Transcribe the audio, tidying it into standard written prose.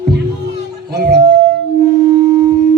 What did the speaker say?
ಹೋಗ್ಬಿಡ.